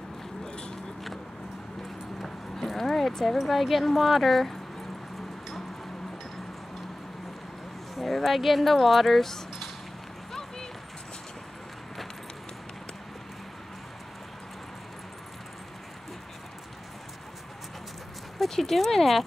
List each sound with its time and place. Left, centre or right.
0.5 s a sound: centre
2.2 s horse: centre
3.3 s speech: centre
7.9 s speech: centre
18.4 s speech: centre